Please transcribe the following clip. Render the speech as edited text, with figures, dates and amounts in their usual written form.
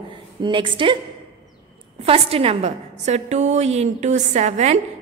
Next first number. So 2 into 7.